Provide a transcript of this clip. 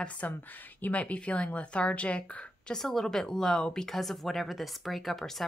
You might be feeling lethargic, just a little bit low because of whatever this breakup or